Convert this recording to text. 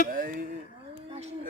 Machin.